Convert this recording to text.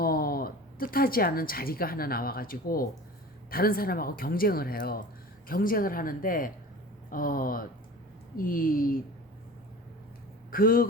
뜻하지 않은 자리가 하나 나와가지고 다른 사람하고 경쟁을 해요. 경쟁을 하는데 이 그.